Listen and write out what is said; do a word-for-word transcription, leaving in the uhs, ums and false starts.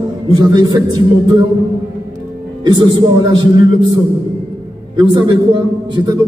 où j'avais effectivement peur. Et ce soir-là, j'ai lu le psaume. Et vous savez quoi? J'étais dans